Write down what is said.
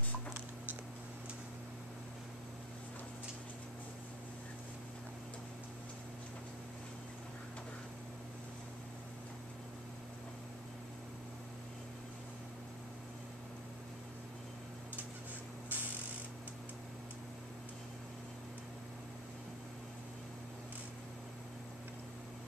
(no speech)